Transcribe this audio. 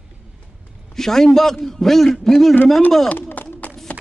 Shaheen Bagh, we will remember.